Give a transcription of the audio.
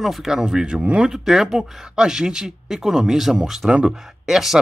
Não ficar num vídeo muito tempo, a gente economiza mostrando essa